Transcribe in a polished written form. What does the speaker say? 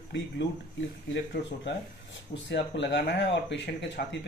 Pre glued electrodes होता है, उससे आपको लगाना है और पेशेंट के छाती पे।